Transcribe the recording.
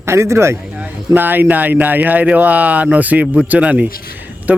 আনিতুর ভাই? নাই, নাই, নাই, হায় রে ওয়া নসিব, বুঝছো না নি? তবে।